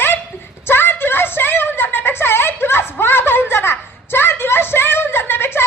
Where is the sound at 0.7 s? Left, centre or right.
Left.